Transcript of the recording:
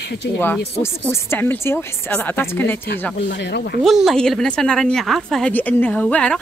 حاجة يعني. واستعملتيها وحس عطاتك نتيجة. والله غير روعه. والله يا البنات أنا راني عارفه هذه انها واعرة.